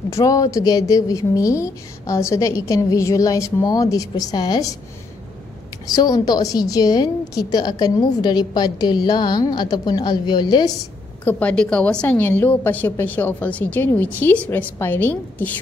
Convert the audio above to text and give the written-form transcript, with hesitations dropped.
Draw together with me so that you can visualize more this process. So untuk oksigen, kita akan move daripada lung ataupun alveolus kepada kawasan yang low partial pressure of oxygen, which is respiring tissue.